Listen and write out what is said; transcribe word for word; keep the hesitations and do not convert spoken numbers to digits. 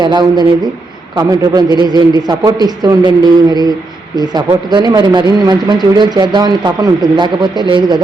ఎలా ఉందనేది కామెంట్ రూపంలో తెలియజేయండి. సపోర్ట్ ఇస్తూ ఉండండి. మరి ఈ సపోర్ట్తోనే మరి మరిన్ని మంచి మంచి వీడియోలు చేద్దామని తపన ఉంటుంది, లేకపోతే లేదు కదా.